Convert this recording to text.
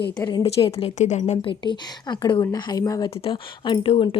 అయితే రెండు చేతులు ఎత్తి దండం పెట్టి అక్కడ ఉన్న హైమావతితో అంటూ ఉంటుంది.